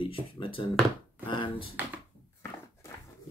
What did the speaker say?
Each mitten, and